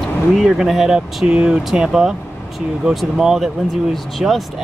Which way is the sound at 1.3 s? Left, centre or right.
Right.